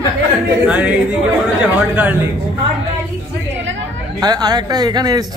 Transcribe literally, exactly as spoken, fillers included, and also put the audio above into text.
আর এইদিকে মনে হচ্ছে hot garlic. আর আর একটা এখানে এসছে।